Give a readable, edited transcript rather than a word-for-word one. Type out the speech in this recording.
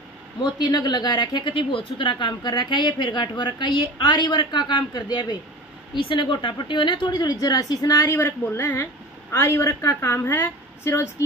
मोती नग लगा रखे, कति बहुत सुथरा काम कर रखा है। ये फिर गांठ वर्क का, ये आरी वर्क का काम कर दिया बे। इसने गोटा पट्टी हो ना थोड़ी थोड़ी जरा सी, इसने आरी वर्क बोल रहे हैं, आरी वर्क का काम है। सिरोज की।